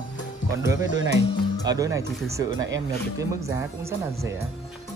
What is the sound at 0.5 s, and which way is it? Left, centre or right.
Speech, centre.